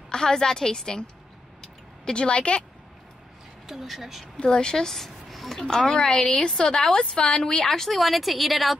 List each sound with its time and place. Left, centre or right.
0.1 s a woman's voice: centre
2.1 s a woman's voice: left
3.6 s a woman's voice: centre
4.6 s speech: centre
5.6 s a woman's voice: centre